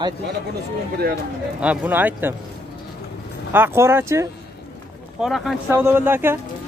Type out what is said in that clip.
Mana bunisi 11,5 million. Ha, buni aytdim. Ha, qorachi? Qora qancha savdo bo'ldi, aka?